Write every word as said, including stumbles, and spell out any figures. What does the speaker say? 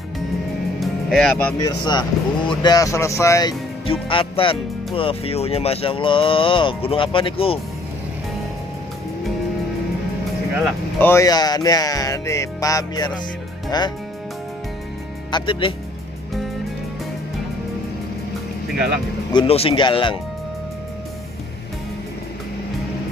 Ya pemirsa, udah selesai Jumatan. Wah, view-nya Masya Allah. Gunung apa nih, Ku? Singgalang. Oh ya, nih, nih pemirsa. Hah? Aktif nih. Singgalang gitu. Gunung Singgalang.